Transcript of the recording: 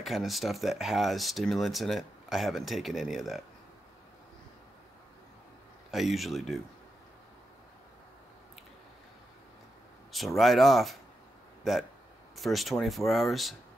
Kind of stuff that has stimulants in it. I haven't taken any of that. I usually do. So right off that first 24 hours,